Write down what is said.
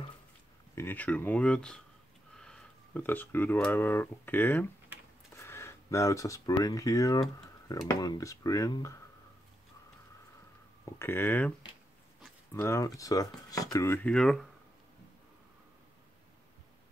We need to remove it with a screwdriver. Okay, now it's a spring here, removing the spring. Okay, now it's a screw here.